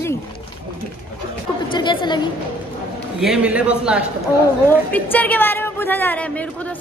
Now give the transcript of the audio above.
आपको पिक्चर कैसे लगी? ये मिले बस लास्ट। ओहो, पिक्चर के बारे में पूछा जा रहा है मेरे को तो।